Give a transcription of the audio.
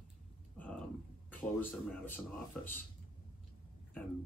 Closed their Madison office and